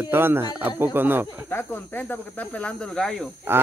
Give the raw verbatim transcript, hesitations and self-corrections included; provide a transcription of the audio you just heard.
Tona, ¿a poco no? Está contenta porque está pelando el gallo. Ah.